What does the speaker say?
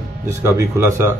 जिसका भी खुलासा।